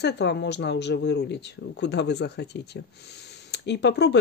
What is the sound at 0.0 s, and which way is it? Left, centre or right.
Speech, left.